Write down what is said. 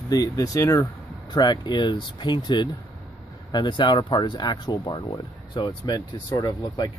This inner track is painted, and this outer part is actual barnwood. So it's meant to sort of look like